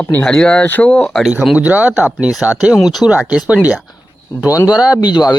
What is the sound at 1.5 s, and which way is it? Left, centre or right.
Speech, centre.